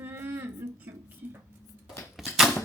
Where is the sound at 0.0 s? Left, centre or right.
Right.